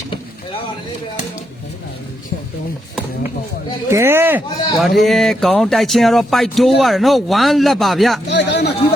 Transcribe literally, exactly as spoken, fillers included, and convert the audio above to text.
ကဲဝါဒီခေါင်းတိုက်ချင်းကတော့ပိုက်တိုးရတယ်နော်ဝမ်းလက်ပါဗျ။